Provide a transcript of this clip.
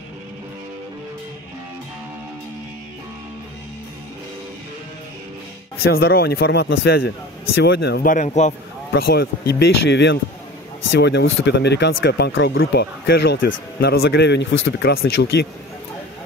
Всем здорово, Неформат на связи. Сегодня в баре «Анклав» проходит ебейший ивент. Сегодня выступит американская панк-рок группа Casualties. На разогреве у них выступит «Красные чулки».